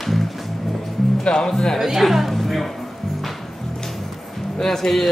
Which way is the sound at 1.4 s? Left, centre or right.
Centre.